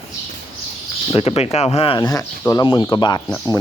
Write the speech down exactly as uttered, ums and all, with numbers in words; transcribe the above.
หรือจะเป็น เก้าสิบห้า นะฮะ ตัวละหมื่นกว่าบาทนะ